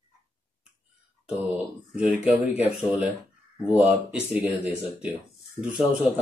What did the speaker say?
तो जो recovery capsule है वो आप इस तरीके से दे सकते हो। दूसरा उसका।